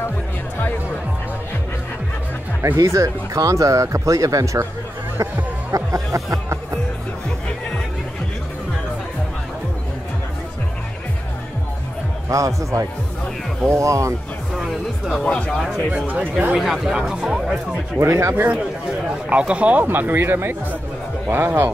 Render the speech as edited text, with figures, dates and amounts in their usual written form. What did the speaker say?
With the entire group. And Khan's a complete adventure. Wow, this is like full on. Here we have the alcohol. What do we have here? Alcohol, margarita mix. Wow.